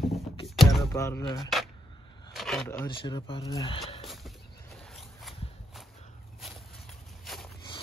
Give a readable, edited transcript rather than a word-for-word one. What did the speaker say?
Get that up out of there. All the other shit up out of there.